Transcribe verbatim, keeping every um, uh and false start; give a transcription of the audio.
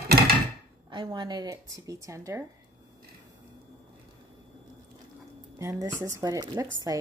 I wanted it to be tender. And this is what it looks like.